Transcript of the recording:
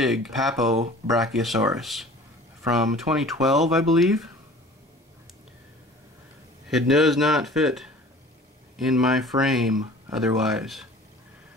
Big Papo Brachiosaurus from 2012, I believe. It does not fit in my frame otherwise.